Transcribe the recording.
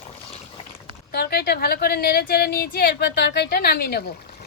তরকারিটা ভালো করে নেড়ে চেড়ে নিয়েছি, এরপর তরকারিটা নামিয়ে নেব।